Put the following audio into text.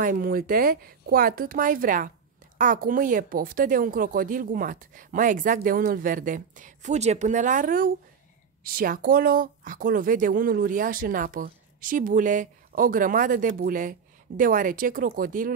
Mai multe, cu atât mai vrea. Acum îi e poftă de un crocodil gumat, mai exact de unul verde. Fuge până la râu și acolo vede unul uriaș în apă. Și bule, o grămadă de bule, deoarece crocodilul